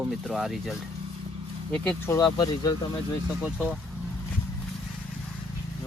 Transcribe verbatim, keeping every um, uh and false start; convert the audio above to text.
મિત્રો, આ રિઝલ્ટ એક એક છોડવા પર રિઝલ્ટ તમે જોઈ શકો છો.